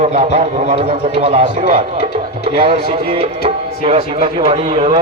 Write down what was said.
लाभा, गुरु महाराजांचा तुम्हाला आशीर्वाद. या वर्षीची सेवा शिकाची वाडी.